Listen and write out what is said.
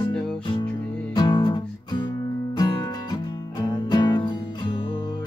No strings. I love you, Georgia.